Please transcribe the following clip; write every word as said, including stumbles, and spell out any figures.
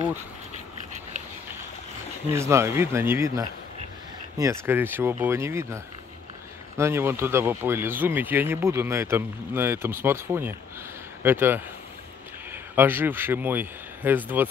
Вот. Не знаю, видно, не видно. Нет, скорее всего, было не видно. Но они вон туда поплыли. Зумить я не буду на этом, на этом смартфоне. Это оживший мой эс двадцать.